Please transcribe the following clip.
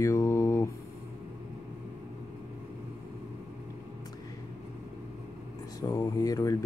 You. So here will be.